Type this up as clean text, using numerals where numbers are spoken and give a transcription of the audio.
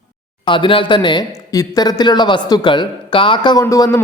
അതിനാൽ തന്നെ ഇത്തരത്തിലുള്ള വസ്തുക്കൾ കാക്ക കൊണ്ടുവന്ന്